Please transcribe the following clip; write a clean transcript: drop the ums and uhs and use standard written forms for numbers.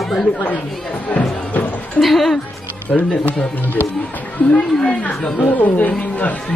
Balo ka na. Pero hindi, masarap yung jelly. Oo.